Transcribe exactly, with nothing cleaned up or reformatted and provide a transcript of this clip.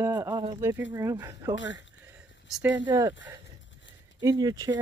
uh, living room or stand up in your chair.